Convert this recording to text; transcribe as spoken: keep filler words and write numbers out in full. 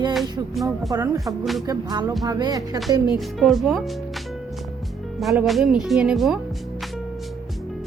এই শুকনো উপকরণ সবগুলোকে ভালোভাবে একসাথে মিক্স করব, ভালোভাবে মিশিয়ে নেব।